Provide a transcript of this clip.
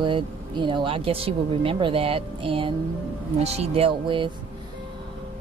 I guess she would remember that. And when she dealt with